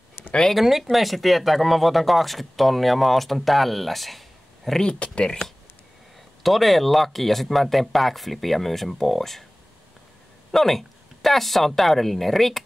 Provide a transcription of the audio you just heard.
Eikö nyt meistä tietää, kun mä voitan 20 tonnia, mä ostan tällaisen. Richteri. Todellakin, ja sit mä teen backflipin ja myyn sen pois. Noni, tässä on täydellinen.